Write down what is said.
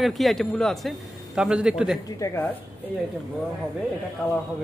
কি আইটেমগুলো আছে তো আমরা যদি একটু দেখি। 65 টাকার এই আইটেমগুলো হবে, এটা কালার হবে।